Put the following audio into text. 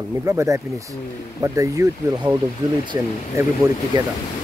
Mipla bai dai pinis. But the youth will hold the village and everybody together.